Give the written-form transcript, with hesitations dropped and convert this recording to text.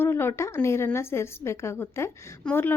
3 ಲೋಟ ನೀರನ್ನು ಸೇರಿಸಬೇಕಾಗುತ್ತೆ. 3 ಲೋಟ.